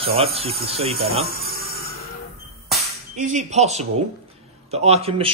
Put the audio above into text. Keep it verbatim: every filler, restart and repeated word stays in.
Side so you can see better. Is it possible that I can machine